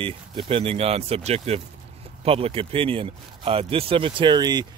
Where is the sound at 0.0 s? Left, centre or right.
Right.